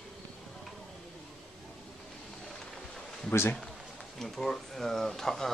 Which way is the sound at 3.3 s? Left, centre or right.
Left.